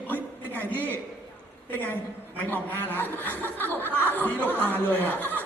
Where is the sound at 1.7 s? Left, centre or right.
Left.